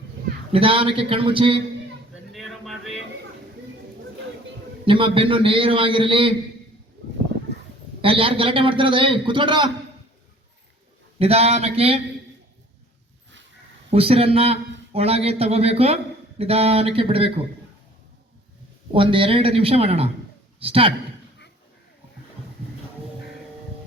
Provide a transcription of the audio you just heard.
ನಿಧಾನಕ್ಕೆ ಕಣ್ಮುಚ್ಚಿ. ನಿಮ್ಮ ಬೆನ್ನು ನೇರವಾಗಿರಲಿ. ಅಲ್ಲಿ ಯಾರು ಗಲಾಟೆ ಮಾಡ್ತಿರೋದೇ? ಕುತ್ಕೊಡ್ರ. ನಿಧಾನಕ್ಕೆ ಉಸಿರನ್ನ ಒಳಗೆ ತಗೋಬೇಕು, ನಿಧಾನಕ್ಕೆ ಬಿಡಬೇಕು. ಒಂದೆರಡು ನಿಮಿಷ ಮಾಡೋಣ. ಸ್ಟಾರ್ಟ್.